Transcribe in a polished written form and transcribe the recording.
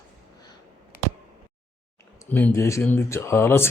నేను చేసింది చాలా.